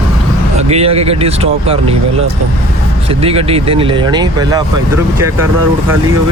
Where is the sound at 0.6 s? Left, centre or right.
Centre.